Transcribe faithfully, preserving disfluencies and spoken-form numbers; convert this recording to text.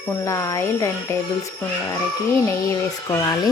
స్పూన్ల ఆయిల్, రెండు టేబుల్ స్పూన్ల వరకు నెయ్యి వేసుకోవాలి.